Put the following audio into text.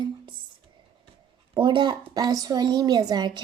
Bu arada ben söyleyeyim yazarken.